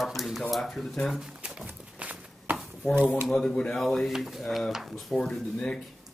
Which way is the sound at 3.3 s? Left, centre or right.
Centre.